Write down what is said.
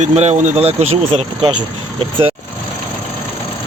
Від МРЕО недалеко живу, зараз покажу, як це.